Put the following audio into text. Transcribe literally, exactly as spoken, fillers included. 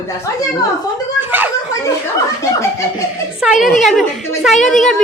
সাইডে দিকে, সাইডে দিকে।